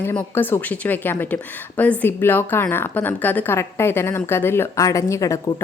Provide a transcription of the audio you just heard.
ഒക്കെ സൂക്ഷിച്ച് വെക്കാൻ പറ്റും. അപ്പോൾ സിപ്പ് ലോക്കാണ്. അപ്പോൾ നമുക്കത് കറക്റ്റായി തന്നെ നമുക്കത് അടഞ്ഞ് കിടക്കും.